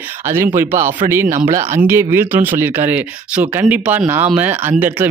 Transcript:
அதுலேயும் குறிப்பாக அஃப்ரிடி நம்மளை அங்கேயே வீழ்த்தணும்னு சொல்லியிருக்காரு. ஸோ கண்டிப்பாக நாம் அந்த இடத்துல